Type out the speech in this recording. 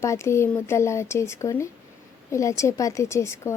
చపాతీ ముద్దలాగా చేసుకొని ఇలా చపాతీ చేసుకోవాలి.